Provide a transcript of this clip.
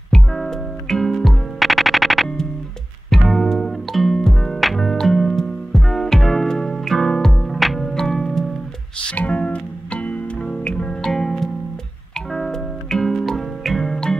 (no speech)